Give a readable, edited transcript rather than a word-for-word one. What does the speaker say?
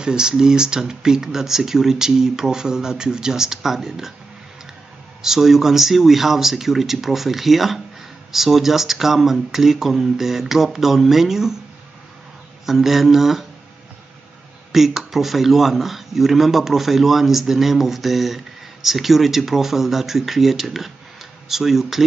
Interface list and pick that security profile that we've just added. So you can see we have security profile here. So just come and click on the drop down menu and then pick profile 1. You remember profile 1 is the name of the security profile that we created. So you click.